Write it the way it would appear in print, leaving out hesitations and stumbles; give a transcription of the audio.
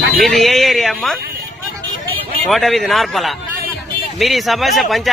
మీది ఏ ఏరియా అమ్మా? కోట వీధి నార్పల. మీరు ఈ సమస్య పంచాయతీ.